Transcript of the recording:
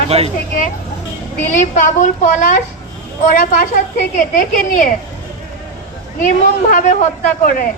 থেকে দিলীপ, বাবুল, পলাশ ওরা বাসার থেকে ডেকে নিয়ে নির্মমভাবে হত্যা করে।